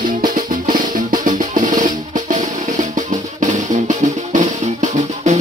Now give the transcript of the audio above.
(no speech)